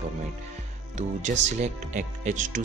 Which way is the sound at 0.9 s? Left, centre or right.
Right.